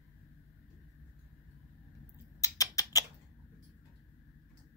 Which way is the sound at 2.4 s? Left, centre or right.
Centre.